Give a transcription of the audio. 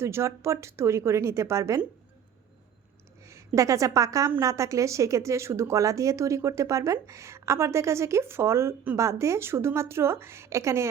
ঝটপট তৈরি করে নিতে পারবেন। দেখা যায় পাকা আম না থাকলে সেক্ষেত্রে শুধু কলা দিয়ে তৈরি করতে পারবেন। আবার দেখা যায় কি ফল বাদে শুধুমাত্র এখানে।